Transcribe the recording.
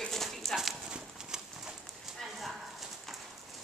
Feet up. And up.